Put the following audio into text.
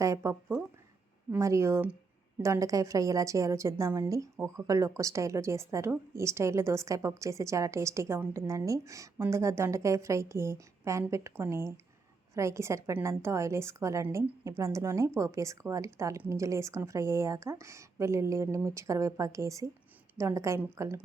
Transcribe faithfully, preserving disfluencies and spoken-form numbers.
పప్పు మరియు దొండకాయ ఫ్రై ఎలా చేయాలో చూద్దామండి. ఒక్కొక్కళ్ళు ఒక్కో స్టైల్లో చేస్తారు. ఈ స్టైల్లో దోసకాయ పప్పు చేస్తే చాలా టేస్టీగా ఉంటుందండి. ముందుగా దొండకాయ ఫ్రైకి ప్యాన్ పెట్టుకొని ఫ్రైకి సరిపడినంత ఆయిల్ వేసుకోవాలండి. ఇప్పుడు అందులోనే పోపు వేసుకోవాలి. తాలింపు గింజలు వేసుకొని ఫ్రై అయ్యాక వెల్లుల్లి, ఎండుమిర్చి, కరివేపాకు వేసి దొండకాయ ముక్కలను.